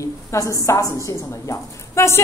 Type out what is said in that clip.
那是杀死线虫的药。那线。